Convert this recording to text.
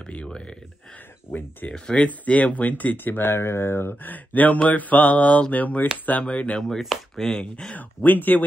W word. Winter. First day of winter tomorrow. No more fall, no more summer, no more spring. Winter.